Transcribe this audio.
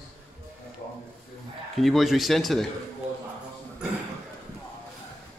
Can you boys recenter there?